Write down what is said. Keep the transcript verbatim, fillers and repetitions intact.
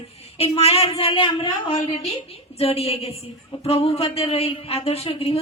এই মায়ার জালে আমরা অলরেডি জড়িয়ে গেছি। প্রভুপাদের ওই আদর্শ গৃহ।